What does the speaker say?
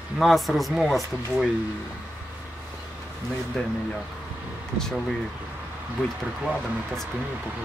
У нас розмова з тобою не йде ніяк. Почали бити прикладами по спині, по